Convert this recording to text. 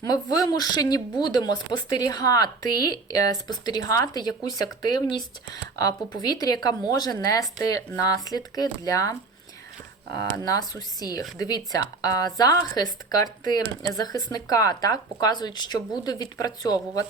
Ми вимушені будемо спостерігати якусь активність по повітрі, яка може нести наслідки для нас усіх. Дивіться, захист карти захисника, так, показують, що буде відпрацьовувати.